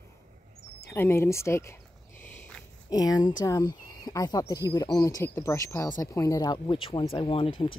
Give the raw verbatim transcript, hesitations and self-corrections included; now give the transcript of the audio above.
I made a mistake, and um, I thought that he would only take the brush piles. I pointed out which ones I wanted him to